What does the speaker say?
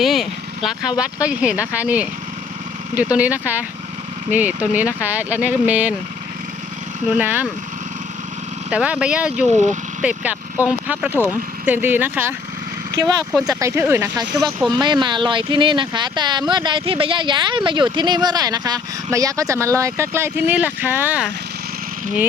นี่ราคาวัดก็เห็นนะคะนี่ อยู่ตรงนี้นะคะ นี่ตรงนี้นะคะ แล้วนี่ก็เมน ดูน้ำ แต่ว่าใบย่าอยู่ติดกับองค์พระประถมเจดีย์นะคะ คิดว่าคนจะไปที่อื่นนะคะคิดว่าคนไม่มาลอยที่นี่นะคะ แต่เมื่อใดที่ใบย่าย้ายมาอยู่ที่นี่เมื่อไหร่นะคะใบย่าก็จะมาลอยใกล้ๆที่นี่แหละค่ะ นี่